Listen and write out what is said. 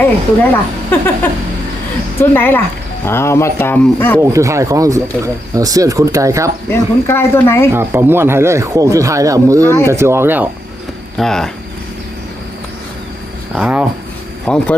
ตัวไหนล่ะ ตัวไหนล่ะ เอามาตามโค้งสุดท้ายของเซียนขุนไก่ครับ เป็นขุนไกรตัวไหน ประมวลให้เลยโค้งสุดท้ายแล้ว มื้ออื่นก็สิออกแล้ว เอาของเพิ่น